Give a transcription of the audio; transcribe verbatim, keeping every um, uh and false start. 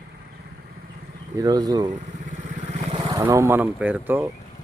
ఈరోజు మనోమనం పేరుతో.